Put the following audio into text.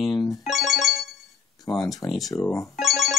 Come on, 22.